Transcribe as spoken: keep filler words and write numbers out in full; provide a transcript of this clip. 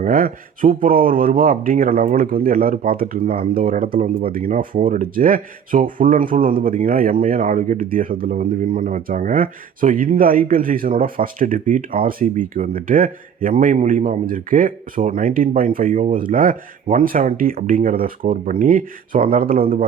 Super over வருமா அப்படிங்கிற லெவலுக்கு வந்து எல்லோரும் பார்த்துட்டு இருந்த அந்த ஒரு இடத்துல வந்து பார்த்திங்கன்னா ஃபோர் அடிச்சு, so full and full வந்து பார்த்திங்கன்னா எம்ஐயை நாலு விக்கெட் வித்தியாசத்தில் வந்து வின் பண்ண வச்சாங்க. ஸோ இந்த ஐபிஎல் சீசனோட ஃபஸ்ட்டு டிபீட் ஆர்சிபிக்கு வந்துட்டு எம்ஐ மூலியமாக அமைஞ்சிருக்கு. So nineteen point five ஓவர்ஸில் one seventy அப்படிங்கிறத ஸ்கோர் பண்ணி, ஸோ அந்த இடத்துல வந்து.